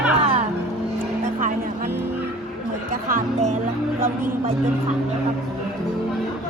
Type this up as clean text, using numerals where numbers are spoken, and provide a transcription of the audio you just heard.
ว่า ตะข่ายเนี่ยมัน เหมือนจะขาดแต่เรายิงไปจนขาดแล้วครับ